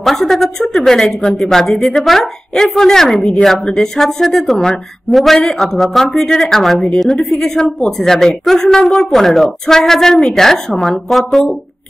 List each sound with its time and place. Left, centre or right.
0.0 s a woman's voice: centre
3.2 s a woman's voice: left
3.6 s a woman's voice: centre